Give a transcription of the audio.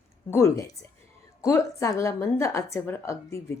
गूळ घ्यायचा आहे. गूळ चांगला मंद आचेवर अगदी.